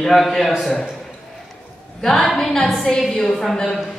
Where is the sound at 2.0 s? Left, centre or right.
Centre.